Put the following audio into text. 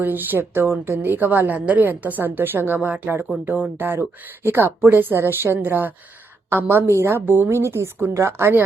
గురించి చెప్తూ ఉంటుంది. ఇక వాళ్ళందరూ ఎంతో సంతోషంగా మాట్లాడుకుంటూ ఉంటారు. ఇక అప్పుడే శరశ్చంద్ర, అమ్మ మీరా భూమిని తీసుకునిరా అని.